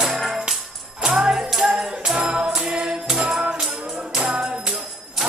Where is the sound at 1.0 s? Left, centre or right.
Centre.